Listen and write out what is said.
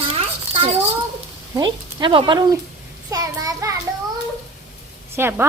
ปลาลุง เฮ้ย ให้บอกป้าลุงนี่ แซ่บหลายป้าลุง แซ่บบ่